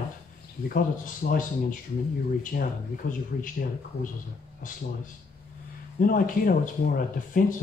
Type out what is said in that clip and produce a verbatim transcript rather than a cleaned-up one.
And because it's a slicing instrument, you reach out, and because you've reached out, it causes a, a slice. In Aikido, it's more a defensive.